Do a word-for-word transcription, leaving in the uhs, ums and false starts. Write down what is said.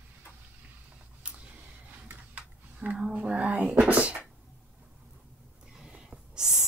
All right.